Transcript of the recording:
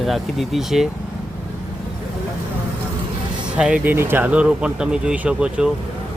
રાખી દીધી છે. સાઈડ એની ઝાલરો પણ તમે જોઈ શકો છો.